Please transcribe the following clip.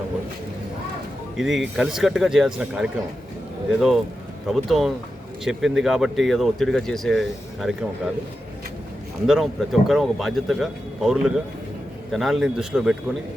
ఇది కలిసికట్టుగా చేయాల్సిన కార్యక్రమం. ఏదో ప్రభుత్వం చెప్పింది కాబట్టి ఏదో ఒత్తిడిగా చేసే కార్యక్రమం కాదు. అందరం ప్రతి ఒక్కరూ ఒక బాధ్యతగా పౌరులుగా తెనాలిని దృష్టిలో పెట్టుకుని.